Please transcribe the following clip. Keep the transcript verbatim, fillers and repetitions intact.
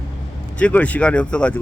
찍을 시간이 없어가지고.